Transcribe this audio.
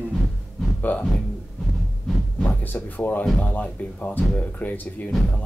But I mean, like I said before, I like being part of a creative unit.